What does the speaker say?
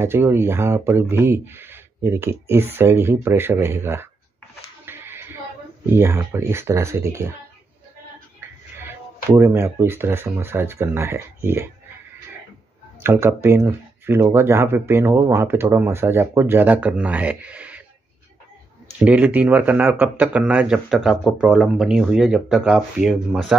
चाहिए। और यहाँ पर भी ये देखिए इस साइड ही प्रेशर रहेगा, यहाँ पर इस तरह से देखिए पूरे में आपको इस तरह से मसाज करना है। ये हल्का पेन फील होगा, जहाँ पे पेन हो वहाँ पे थोड़ा मसाज आपको ज़्यादा करना है। डेली 3 बार करना है। और कब तक करना है? जब तक आपको प्रॉब्लम बनी हुई है, जब तक आप ये मसाज।